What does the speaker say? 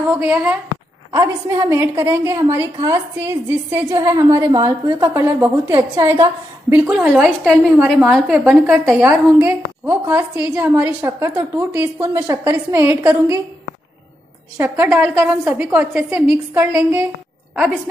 हो गया है। अब इसमें हम ऐड करेंगे हमारी खास चीज, जिससे जो है हमारे मालपुए का कलर बहुत ही अच्छा आएगा। बिल्कुल हलवाई स्टाइल में हमारे मालपुए बनकर तैयार होंगे। वो खास चीज है हमारी शक्कर। तो 2 टीस्पून मैं शक्कर इसमें ऐड करूंगी। शक्कर डालकर हम सभी को अच्छे से मिक्स कर लेंगे। अब इसमें